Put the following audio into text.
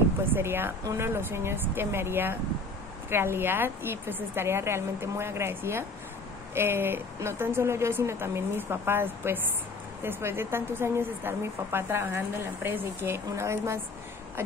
Pues sería uno de los sueños que me haría realidad y pues estaría realmente muy agradecida. No tan solo yo, sino también mis papás, pues después de tantos años de estar mi papá trabajando en la empresa y que una vez más.